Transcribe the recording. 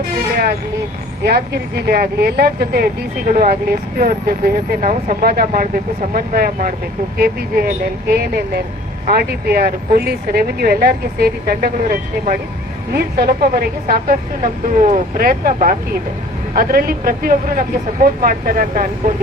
ಜಿಲ್ಲೆ ಆಗಲಿ, ಯಾದಗಿರಿ ಜಿಲ್ಲೆ ಆಗಲಿ, ಎಲ್ಲರ ಜೊತೆ ಡಿಸಿಗಳು ಆಗಲಿ, SP ಅವ್ರ ಜೊತೆ ನಾವು ಸಂವಾದ ಮಾಡಬೇಕು, ಸಮನ್ವಯ ಮಾಡಬೇಕು. KBJNL, KNNL, RDPR, police, revenue ಎಲ್ಲರಿಗೆ ಸೇರಿ ತಂಡಗಳು ರಚನೆ ಮಾಡಿ ನೀರು ತಲುಪೋವರೆಗೆ ಸಾಕಷ್ಟು ನಮ್ದು ಪ್ರಯತ್ನ ಬಾಕಿ ಇದೆ. ಅದರಲ್ಲಿ ಪ್ರತಿಯೊಬ್ಬರು ನಮಗೆ ಸಪೋರ್ಟ್ ಮಾಡ್ತಾರೆ ಅಂತ ಅನ್ಕೊಂಡಿದ್ದೀನಿ.